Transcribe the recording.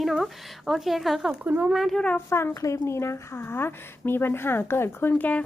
เนาะโอเคค่ะ ขอบคุณมากๆที่รับฟังคลิปนี้นะคะ มีปัญหาเกิดขึ้นแก้